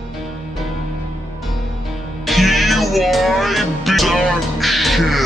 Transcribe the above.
PY Production.